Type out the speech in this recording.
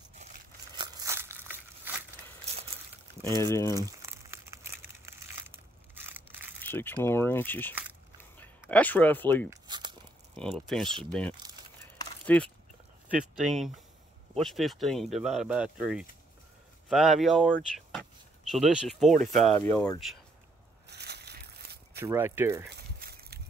And then 6 more inches. That's roughly, well, the fence is bent. 15, what's 15 divided by 3? 5 yards. So this is 45 yards to right there.